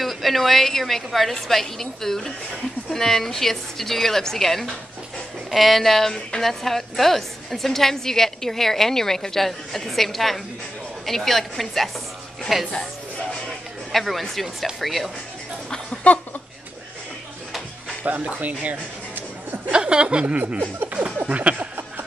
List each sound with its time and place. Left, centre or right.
0.0 s a woman's voice: centre
12.5 s a woman's voice: centre
13.9 s a woman's voice: centre
18.1 s speech: right
19.7 s speech: right
20.3 s a sound: right